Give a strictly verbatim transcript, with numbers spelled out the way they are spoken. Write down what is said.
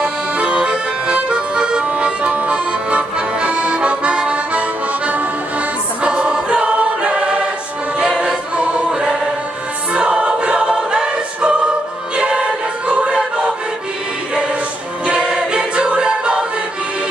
Skowroneczku, nie leć w górę, skowroneczku, nie leć w górę, bo wybijesz, nie wie dziurę, bo wybijesz.